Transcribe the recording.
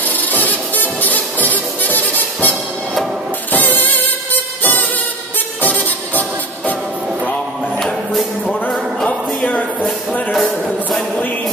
From every corner of the earth it glitters and gleams.